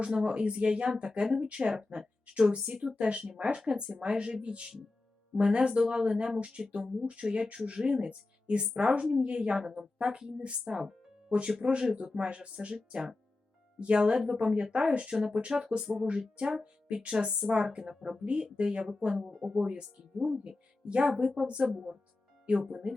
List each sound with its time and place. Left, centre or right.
0.0 s speech: centre
19.3 s speech: centre
19.6 s speech: right
20.1 s speech: centre